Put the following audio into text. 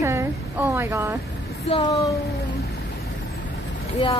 Okay. Oh my god. So, yeah.